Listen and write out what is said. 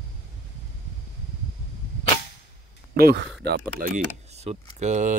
Duh, dapat lagi. Shoot ke.